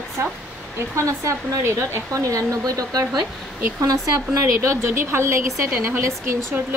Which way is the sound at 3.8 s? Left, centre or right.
Right.